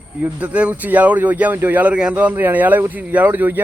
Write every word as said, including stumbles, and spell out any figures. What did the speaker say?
യുദ്ധത്തെക്കുറിച്ച് ഇയാളോട് ചോദിക്കാൻ പറ്റുമോ? ഇയാളൊരു കേന്ദ്രമന്ത്രിയാണ്. ഇയാളെ കുറിച്ച് ഇയാളോട് ചോദിക്കാൻ.